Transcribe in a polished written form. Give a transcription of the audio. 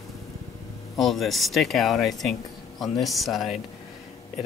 All of this stick out, I think, on this side, it